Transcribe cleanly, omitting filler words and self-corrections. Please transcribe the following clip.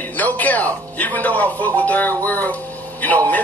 No cap. Even though I fuck with Third World, you know, Memphis.